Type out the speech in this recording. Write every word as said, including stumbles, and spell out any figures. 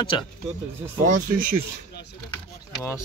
Канча? Баасы үч жүз. Баасы.